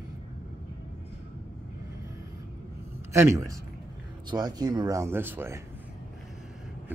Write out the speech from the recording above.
Anyways, so I came around this way.